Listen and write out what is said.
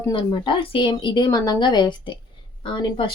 అనమాట. సేమ్ ఇదే మందంగా వేస్తే నేను ఫస్ట్.